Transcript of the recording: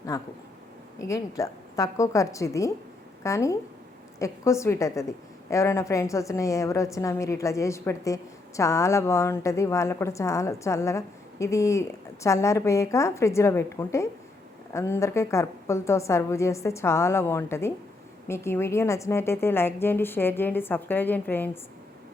నాకు. ఇక ఇట్లా తక్కువ ఖర్చు ఇది, కానీ ఎక్కువ స్వీట్ అవుతుంది. ఎవరైనా ఫ్రెండ్స్ వచ్చినా ఎవరు వచ్చినా మీరు ఇట్లా చేసి పెడితే చాలా బాగుంటుంది. వాళ్ళు కూడా చాలా చల్లగా, ఇది చల్లారిపోయాక ఫ్రిడ్జ్లో పెట్టుకుంటే అందరికీ కప్పులతో సర్వ్ చేస్తే చాలా బాగుంటుంది. మీకు ఈ వీడియో నచ్చినట్టయితే లైక్ చేయండి, షేర్ చేయండి, సబ్స్క్రైబ్ చేయండి ఫ్రెండ్స్.